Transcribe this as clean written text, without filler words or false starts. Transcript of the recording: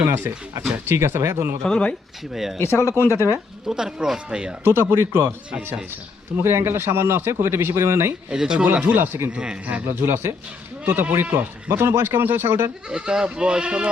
আছে। আচ্ছা ঠিক আছে ভাইয়া, ধন্যবাদ। সজল ভাই, জি ভাইয়া। এই ছাগলটা কোন জাতের ভাইয়া? তোতার ক্রস ভাইয়া। তোতাপুরি ক্রস। আচ্ছা আচ্ছা, তো মুখের অ্যাঙ্গেলটা সামান্য আছে, খুব একটা বেশি পরিমাণে নাই। এই যে তবে গলা ঝুল আছে কিন্তু। হ্যাঁ, গলা ঝুল আছে। তোতাপুরি ক্রস। বর্তমানে বয়স কেমন চলে ছাগলটার? এটা বয়স হলো।